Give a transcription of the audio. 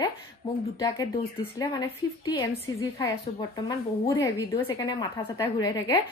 মোক দুটাকে ড'জ দিছিলে, মানে 50 mcg খাই আছোঁ বৰ্তমান। বহুত হেভি ড'জ, সেইকাৰণে মাথা চাথা ঘূৰাই থাকে।